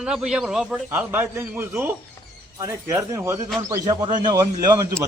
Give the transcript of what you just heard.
ના પૈસા ભરવા પડે. હાલ બાઈક લઈને હું જોઉં અને ઘેર જઈને હોદી તમને પૈસા પટાઈને લેવા માંડું.